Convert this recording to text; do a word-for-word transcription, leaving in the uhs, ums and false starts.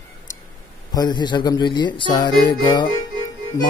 ફરીથી સરગમ જોઈ લઈએ. સા રે ગ મ.